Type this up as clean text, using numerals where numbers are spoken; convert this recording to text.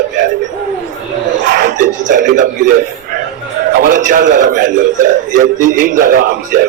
मिळाली आणि त्यांची चांगली कामगिरी आहे. आम्हाला चार जागा मिळाल्या होत्या, यातली एक जागा आमची आहे.